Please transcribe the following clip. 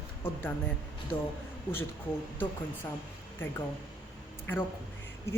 oddane do użytku do końca tego roku. I